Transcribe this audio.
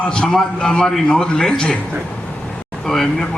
સમાજ અમારી નોંધ લે છે, તો એમને પણ.